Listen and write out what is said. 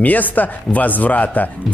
Место возврата.